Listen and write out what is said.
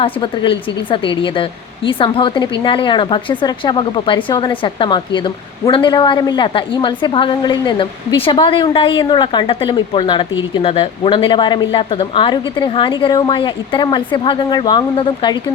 ആശുപത്രികളിൽ ചികിത്സ തേടിയത്. ഈ സംഭവത്തിന് പിന്നാലെയാണ് ഭക്ഷ്യസുരക്ഷാ വകുപ്പ് പരിശോധന ശക്തമാക്കിയതും ഗുണനിലവാരമില്ലാത്ത ഈ മത്സ്യഭാഗങ്ങളിൽ നിന്നും വിഷബാധയുണ്ടായി എന്നുള്ള കണ്ടെത്തലും ഇപ്പോൾ നടത്തിയിരിക്കുന്നത്. ഗുണനിലവാരമില്ലാത്തതും ആരോഗ്യത്തിന് ഹാനികരവുമായ ഇത്തരം മത്സ്യഭാഗങ്ങൾ വാങ്ങുന്നതും കഴിക്കുന്നതും.